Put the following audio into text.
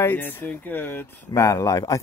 Yeah, doing good. Man alive. I